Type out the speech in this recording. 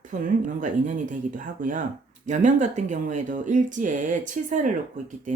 아픈 여명과 인연이 되기도 하고요. 여명 같은 경우에도 일지에 칠사를 놓고 있기 때문에.